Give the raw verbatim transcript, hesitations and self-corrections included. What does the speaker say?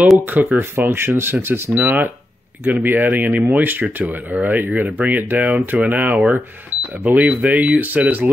Cooker function since it's not gonna be adding any moisture to it. All right, you're gonna bring it down to an hour. I believe they said as little.